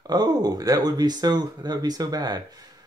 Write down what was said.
Oh, that would be so bad.